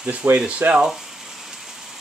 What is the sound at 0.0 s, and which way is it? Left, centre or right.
Speech, right.